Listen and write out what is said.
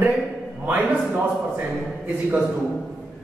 Minus loss percent is equal to।